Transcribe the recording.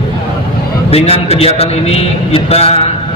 Dengan kegiatan ini kita